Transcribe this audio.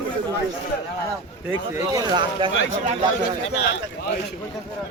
দেখছি।